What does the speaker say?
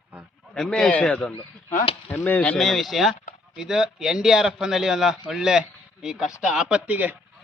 ಹೆಮ್ಮೆಯ ವಿಷಯ ಅದೊಂದು. ಹಾ? ಹೆಮ್ಮೆಯ ವಿಷಯ. ಹೆಮ್ಮೆಯ ವಿಷಯ ಇದು. NDRF ನಲ್ಲಿ ಎಲ್ಲ ಒಳ್ಳೆ ಈ ಕಷ್ಟ ಆಪತ್ತಿಗೆ.